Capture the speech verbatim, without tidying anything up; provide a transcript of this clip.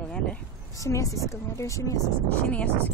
Eller? Kinesisk gunga, det är en kinesisk. Kinesisk.